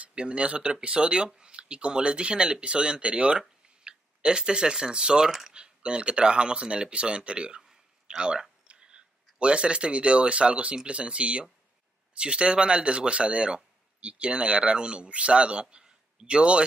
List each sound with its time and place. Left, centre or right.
0.0 s speech: right
5.6 s a man's voice: right